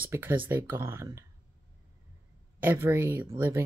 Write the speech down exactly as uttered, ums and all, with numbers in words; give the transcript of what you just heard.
Because they've gone. Every living